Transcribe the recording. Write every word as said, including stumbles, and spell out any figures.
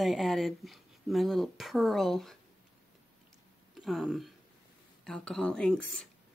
I added my little pearl um, alcohol inks.